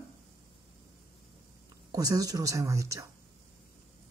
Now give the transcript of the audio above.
곳에서 주로 사용하겠죠.